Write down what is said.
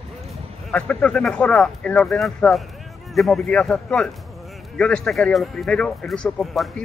Aspectos de mejora en la ordenanza de movilidad actual. Yo destacaría lo primero, el uso compartido.